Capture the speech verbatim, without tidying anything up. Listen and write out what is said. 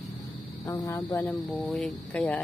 Ang haba ng buwig, kaya.